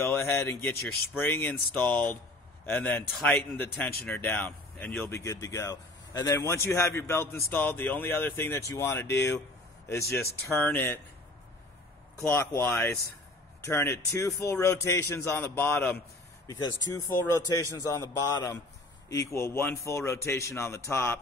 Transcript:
Go ahead and get your spring installed and then tighten the tensioner down and you'll be good to go. And then once you have your belt installed, the only other thing that you want to do is just turn it clockwise. Turn it two full rotations on the bottom, because two full rotations on the bottom equal one full rotation on the top.